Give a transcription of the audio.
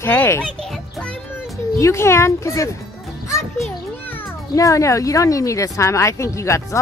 Okay. I can't climb onto You can, because if... Up here now. No, no, you don't need me this time. I think you got this.